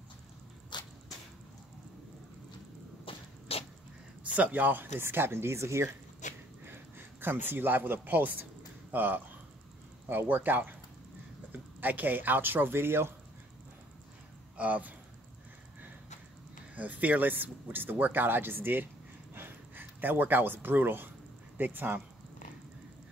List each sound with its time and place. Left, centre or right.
4.2 s speech: right
5.0 s speech: right
6.6 s speech: right
10.2 s speech: right
11.8 s speech: right
14.6 s speech: right
16.7 s speech: right
19.3 s a sound: right
21.5 s speech: right